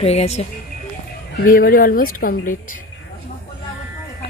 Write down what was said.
হয়ে গেছে, বিয়ে বাড়ি অলমোস্ট কমপ্লিট।